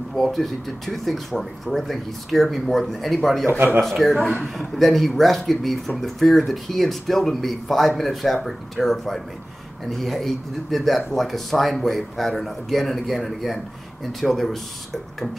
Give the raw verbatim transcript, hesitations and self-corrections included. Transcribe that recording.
Walt Disney did two things for me. For one thing, he scared me more than anybody else ever scared me. Then he rescued me from the fear that he instilled in me five minutes after he terrified me. And he, he did that like a sine wave pattern again and again and again until there was complete.